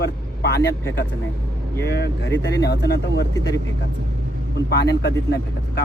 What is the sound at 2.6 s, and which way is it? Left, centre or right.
Speech, left.